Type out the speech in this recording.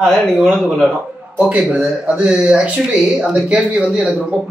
அதை நீங்க உணர்ந்து கொள்ளணும். ஓகே பிரதர், அது ஆக்சுவலி அந்த கேள்வி வந்து எனக்கு ரொம்ப